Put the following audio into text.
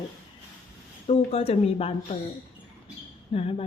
ตู้ก็จะมีบานเปิด นะบาน